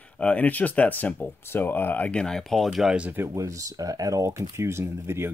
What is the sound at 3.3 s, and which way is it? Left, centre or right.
Speech, right.